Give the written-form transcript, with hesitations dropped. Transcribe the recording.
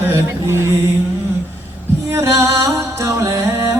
ดพิง พี่รักเจ้าแล้ว